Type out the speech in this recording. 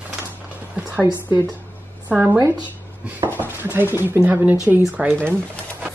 A toasted sandwich. I take it you've been having a cheese craving.